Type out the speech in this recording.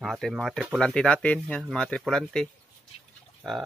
Ang ating mga tripulante natin, yan, mga tripulante.